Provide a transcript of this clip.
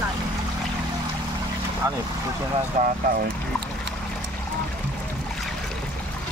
啊，你不现在带回去。